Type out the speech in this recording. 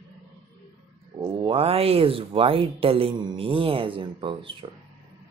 Why is white telling me as imposter?